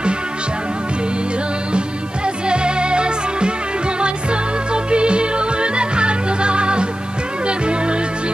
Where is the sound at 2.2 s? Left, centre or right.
Right.